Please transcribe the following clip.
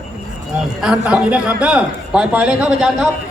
อ่านตามนี้นะครับเด้อ ปล่อยเลยครับอาจารย์ครับ